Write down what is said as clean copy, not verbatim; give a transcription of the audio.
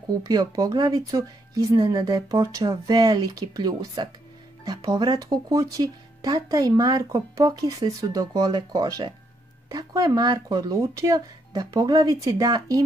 Kupio poglavicu, iznenada je počeo veliki pljusak. Na povratku kući, tata i Marko pokisli su do gole kože. Tako je Marko odlučio da poglavici da ime.